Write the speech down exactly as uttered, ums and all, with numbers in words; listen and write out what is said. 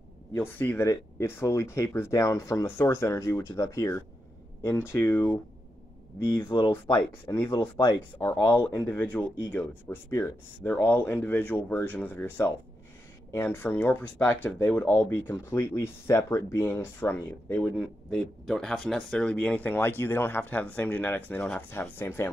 You'll see that it, it slowly tapers down from the source energy, which is up here, into these little spikes. And these little spikes are all individual egos or spirits. They're all individual versions of yourself. And from your perspective, they would all be completely separate beings from you. They wouldn't, they don't have to necessarily be anything like you. They don't have to have the same genetics, and they don't have to have the same family.